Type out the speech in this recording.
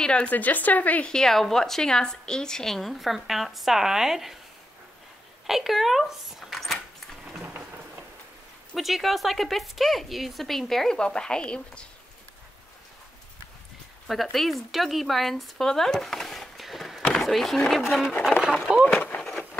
Dogs are just over here watching us eating from outside. Hey girls. Would you girls like a biscuit? You have been very well behaved. We got these doggy bones for them, so we can give them a couple.